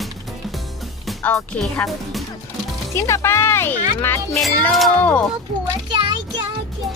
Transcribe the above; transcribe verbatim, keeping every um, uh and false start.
โอเคครับ ชิ้นต่อไป มัดเมลโล่ หัวใจใจใจ